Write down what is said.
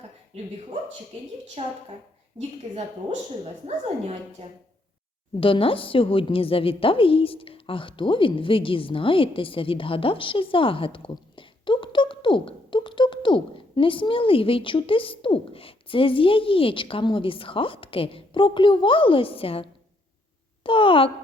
Любі хлопчики і дівчатка. Дітки, запрошую вас на заняття. До нас сьогодні завітав гість, а хто він, ви дізнаєтеся, відгадавши загадку. Тук-тук-тук, тук-тук-тук, несміливий чути стук. Це з яєчка, мов із хатки, проклювалося. Так,